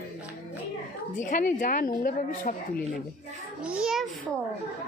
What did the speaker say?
যেখানে যা নোংরা পাবে সব তুলে নেবে। UFO.